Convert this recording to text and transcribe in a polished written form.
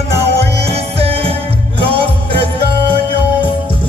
A oírse los tres gallos.